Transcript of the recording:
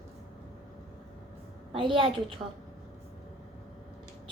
빨리 하죠, 저.